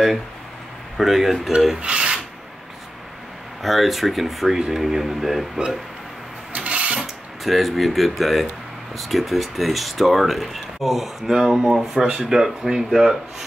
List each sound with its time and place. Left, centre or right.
0.9 s speech: centre
1.8 s filing: right
3.6 s speech: centre
6.5 s mechanisms: right
7.0 s a sound: centre
8.9 s speech: centre